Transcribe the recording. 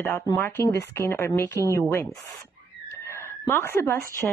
Without marking the skin or making you wince. Moxibustion.